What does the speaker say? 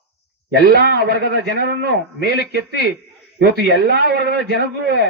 ಎಲ್ಲಾ ವರ್ಗದ ಜನರನ್ನು ಮೇಲಕ್ಕೆತ್ತಿ ಇವತ್ತು ಎಲ್ಲಾ ವರ್ಗದ ಜನರಿಗೂ.